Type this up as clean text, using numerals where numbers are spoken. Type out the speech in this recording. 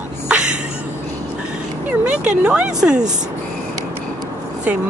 You're making noises. Say.